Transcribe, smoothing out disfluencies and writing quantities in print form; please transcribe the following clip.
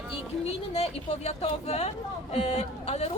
I gminne, i powiatowe, ale